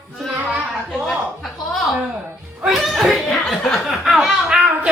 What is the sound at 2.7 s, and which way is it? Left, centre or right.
Chuckle, centre.